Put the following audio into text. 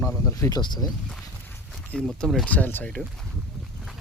400 ఫీట్లు వస్తుంది. ఇది మొత్తం red soil site.